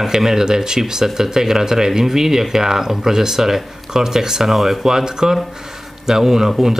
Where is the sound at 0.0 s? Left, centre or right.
Centre.